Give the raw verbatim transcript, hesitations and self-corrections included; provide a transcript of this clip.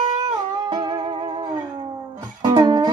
(no speech)